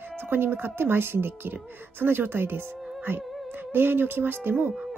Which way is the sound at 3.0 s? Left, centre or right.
Right.